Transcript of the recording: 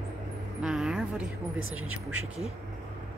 Na árvore. Vamos ver se a gente puxa aqui.